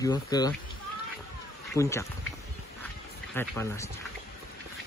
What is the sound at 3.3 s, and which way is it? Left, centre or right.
Speech, centre.